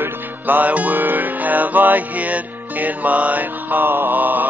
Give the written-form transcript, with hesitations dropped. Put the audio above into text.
Thy word have I hid in my heart.